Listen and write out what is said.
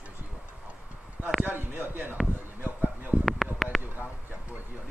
学习网啊。那家里没有电脑的也没有关系，我刚刚讲过，已经有。